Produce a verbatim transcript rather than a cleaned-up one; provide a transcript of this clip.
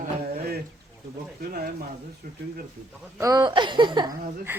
ए, तो बघतोय ना, माझं शूटिंग करतो. ओ. माझं.